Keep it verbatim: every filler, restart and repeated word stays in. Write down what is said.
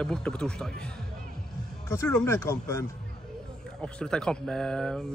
Borte på torsdag. Hva tror du om den kampen? Absolutt en kamp med,